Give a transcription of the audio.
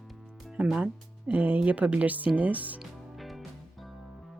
Hemen yapabilirsiniz.